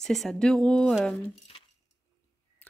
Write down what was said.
C'est ça, 2 euros.